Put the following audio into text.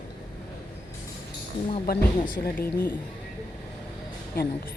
Yung mga banig nga sila dini eh. Yan ang gusto.